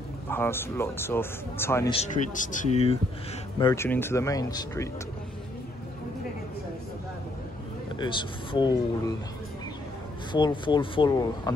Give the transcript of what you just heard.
Has lots of tiny streets to merging into the main street. It's full, full, full, full. And